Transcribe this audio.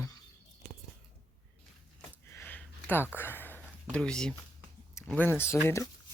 Так, друзі, винесу відро.